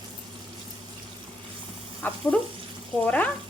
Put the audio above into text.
అప్పుడు కూర.